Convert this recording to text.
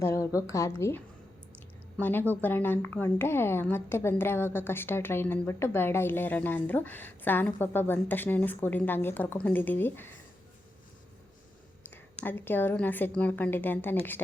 ಬರೋವರೆಗೂ ಕಾದ್ವಿ. ಮನೆಗೆ ಹೋಗಿ ಬರೋಣ ಅಂದ್ಕೊಂಡ್ರೆ ಮತ್ತೆ ಬಂದರೆ ಆವಾಗ ಕಷ್ಟ ಟ್ರೈನ್ ಅಂದ್ಬಿಟ್ಟು ಬೇಡ ಇಲ್ಲೇ ಇರೋಣ ಅಂದರು. ಸಾನು ಪಾಪ ಬಂದ ತಕ್ಷಣವೇ ಸ್ಕೂಲಿಂದ ಹಂಗೆ ಕರ್ಕೊಂಬಂದಿದ್ದೀವಿ. ಅದಕ್ಕೆ ಅವರು ನಾನು ಸೆಟ್ ಮಾಡ್ಕೊಂಡಿದ್ದೆ ಅಂತ ನೆಕ್ಸ್ಟ್.